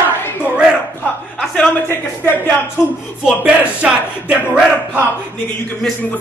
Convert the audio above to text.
Beretta pop. I said I'm gonna take a step down too for a better shot. That Beretta pop. Nigga, you can miss me with.